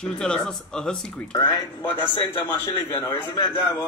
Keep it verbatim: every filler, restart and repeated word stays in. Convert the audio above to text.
She'll tell us her, her secret. Right? But at Saint Thomas she live, you know. You see me?